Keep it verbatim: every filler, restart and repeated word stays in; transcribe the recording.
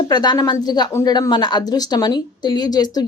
ప్రధానమంత్రిగా ఉండడం మన అదృష్టమని తెలియజేస్తూ.